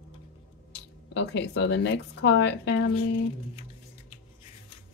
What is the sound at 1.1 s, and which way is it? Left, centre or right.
Speech, left.